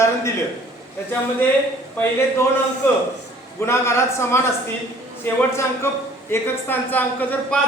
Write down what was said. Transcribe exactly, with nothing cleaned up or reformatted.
उदाहरण दिलं, त्याच्यामध्ये पहिले दोन अंक गुणाकारात समान असतील, शेवटचा अंक एकक स्थानचा अंक जर पाच.